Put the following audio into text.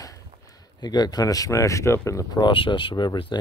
It got kind of smashed up in the process of everything.